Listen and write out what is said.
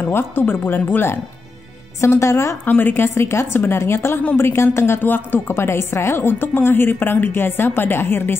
Waktu berbulan-bulan. Sementara Amerika Serikat sebenarnya telah memberikan tenggat waktu kepada Israel untuk mengakhiri perang di Gaza pada akhir